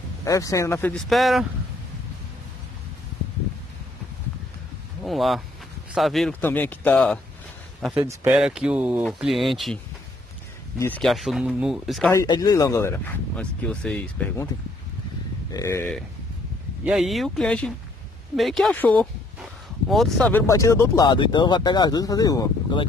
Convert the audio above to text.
F100 na fila de espera. Vamos lá. Saveiro que também aqui tá na fila de espera, que o cliente disse que achou no... Esse carro é de leilão, galera. Antes que vocês perguntem. E aí o cliente meio que achou uma outra Saveiro batida do outro lado. Então vai pegar as duas e fazer uma. Porque vai